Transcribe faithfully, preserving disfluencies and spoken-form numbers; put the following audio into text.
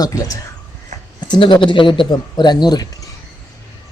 നോക്കില്ല അച്ഛാ. അച്ഛന്റെ പോക്കറ്റ് കൈയിട്ടപ്പം ഒരു അഞ്ഞൂറ് കിട്ടി.